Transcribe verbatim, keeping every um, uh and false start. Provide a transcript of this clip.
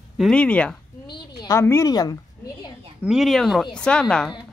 Lidia. Miriam. Ah, Miriam. Miriam. Miriam Roxana.